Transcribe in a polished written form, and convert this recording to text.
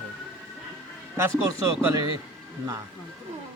কাজ করছো? কলে না।